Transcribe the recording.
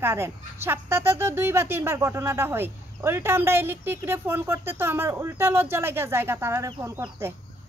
Current. সপ্তাহে তো দুই বা তিনবার ঘটনাটা হয়। উল্টা আমরা ইলেকট্রিকরে ফোন করতে তো আমার উল্টা লজ্জা লাগে জায়গা তারারে ফোন করতে।